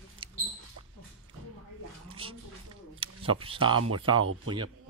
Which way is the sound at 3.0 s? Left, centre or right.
Centre.